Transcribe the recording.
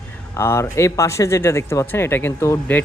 আর এই পাশে যেটা দেখতে পাচ্ছেন এটা কিন্তু ডেড।